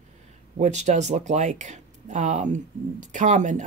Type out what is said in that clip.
which does look like common.